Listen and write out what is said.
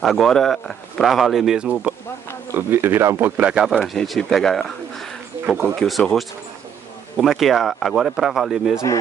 Agora, para valer mesmo, virar um pouco para cá para a gente pegar um pouco aqui o seu rosto. Como é que é? Agora é para valer mesmo.